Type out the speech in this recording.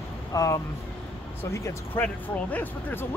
So he gets credit for all this, but there's a